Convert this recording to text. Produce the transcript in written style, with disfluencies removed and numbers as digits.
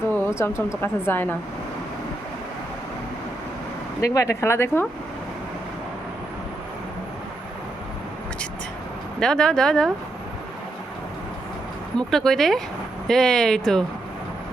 তো চমচম তো কাছে যায় না। দেখবা একটা খেলা দেখো, দাও দাও দাও দাও, মুখটা কই দে, এই তো।